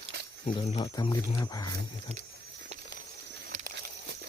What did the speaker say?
เดินเลาะตามริมหน้าผานะครับ